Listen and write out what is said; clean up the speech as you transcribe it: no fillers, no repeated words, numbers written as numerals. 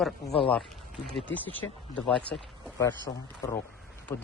Velar 2021 року.